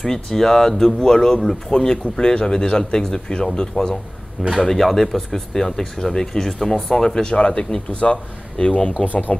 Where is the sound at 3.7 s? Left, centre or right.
Left.